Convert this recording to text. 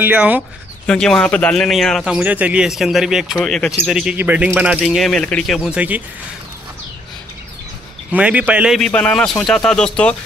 लिया हूँ क्योंकि वहाँ पे डालने नहीं आ रहा था मुझे। चलिए इसके अंदर भी एक अच्छी तरीके की बेडिंग बना देंगे मैं लकड़ी के भूसे की। मैं भी पहले भी बनाना सोचा था दोस्तों।